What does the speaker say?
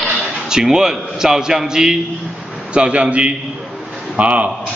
请问照相机，照相机，啊。